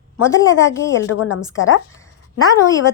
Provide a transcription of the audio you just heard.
ಮೊದಲನೇದಾಗಿ ಎಲ್ರಿಗೂ ನಮಸ್ಕಾರ. ನಾನು ಇವತ್ತು.